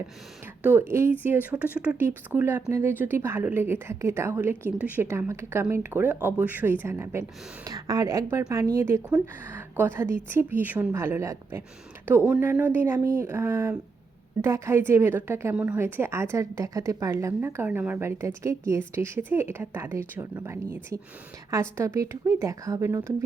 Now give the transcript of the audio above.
তো এই যে ছোটো ছোটো টিপসগুলো আপনাদের যদি ভালো লেগে থাকে তাহলে কিন্তু সেটা আমাকে কমেন্ট করে অবশ্যই জানাবেন। আর একবার বানিয়ে দেখুন, কথা দিচ্ছি ভীষণ ভালো লাগবে। তো অন্যান্য দিন আমি দেখাই যে ভেতরটা কেমন হয়েছে, আজ আর দেখাতে পারলাম না, কারণ আমার বাড়িতে আজকে গেস্ট এসেছে, এটা তাদের জন্য বানিয়েছি। আজ তবে এটুকুই, দেখা হবে নতুন।